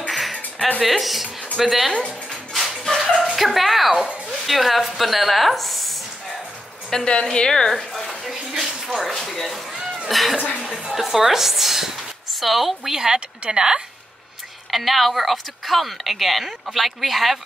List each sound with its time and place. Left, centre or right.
0.1 s music: centre
0.8 s a woman's voice: centre
2.5 s a sound: centre
3.2 s a woman's voice: centre
6.9 s speech: centre
7.7 s a sound: centre
9.1 s a woman's voice: centre
12.9 s speech: centre
14.7 s a woman's voice: centre